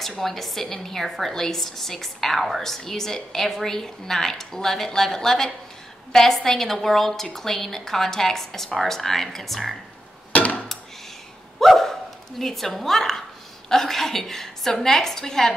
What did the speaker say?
Are going to sit in here for at least 6 hours. Use it every night. Love it, love it, love it. Best thing in the world to clean contacts as far as I am concerned. Woo! Need some water. Okay, so next we have